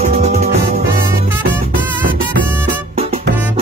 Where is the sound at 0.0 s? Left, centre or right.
Right.